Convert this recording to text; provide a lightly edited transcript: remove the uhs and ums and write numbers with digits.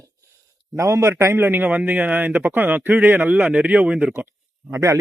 November டைமில் நீங்கள் வந்தீங்கன்னா இந்த பக்கம் கீழே நல்லா நிறைய உழுந்திருக்கும். அப்படியே.